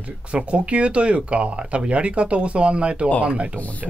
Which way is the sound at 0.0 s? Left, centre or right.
Right.